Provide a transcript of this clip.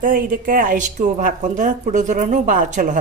ಇದಕ್ಕೆ ice cube ಹಾಕೊಂಡು ಕುಡಿದ್ರೂ ಭಾಳ ಚಲೋ.